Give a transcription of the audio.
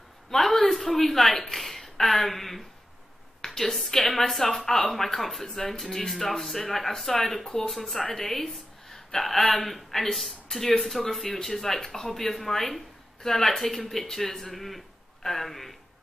My one is probably like just getting myself out of my comfort zone to do stuff. So like I've started a course on Saturdays that and it's to do with photography, which is like a hobby of mine because I like taking pictures and.